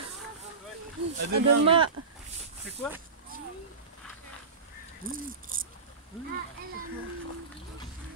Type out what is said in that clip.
À demain. C'est quoi? Oui.